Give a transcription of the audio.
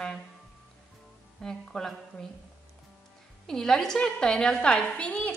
Eccola qui. Quindi la ricetta in realtà è finita.